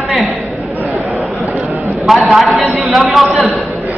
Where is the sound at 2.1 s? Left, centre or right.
Centre.